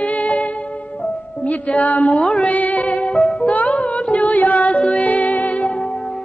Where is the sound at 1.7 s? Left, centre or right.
Left.